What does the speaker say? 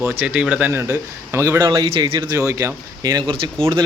ബോച്ചേട്ടി ഇവിടെ തന്നെ ഉണ്ട്. നമുക്കിവിടെ ഉള്ള ഈ ചേച്ചിയെടുത്ത് ചോദിക്കാം ഇതിനെക്കുറിച്ച് കൂടുതൽ.